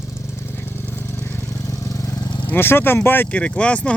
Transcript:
Ну що там, байкери, класно?